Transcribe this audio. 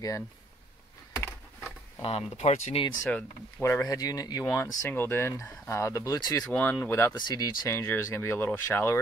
Again, the parts you need, so whatever head unit you want singled in. The Bluetooth one without the CD changer is going to be a little shallower.